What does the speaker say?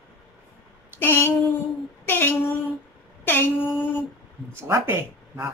Ting! Ting! Ting! Sarap eh.